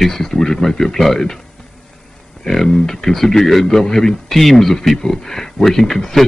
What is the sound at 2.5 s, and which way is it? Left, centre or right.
A man's voice, centre.